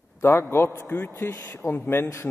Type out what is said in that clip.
Da Gott gütig und Menschen.